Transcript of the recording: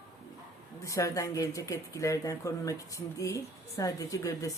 Dışarıdan gelecek etkilerden korunmak için değil, sadece gövdesi.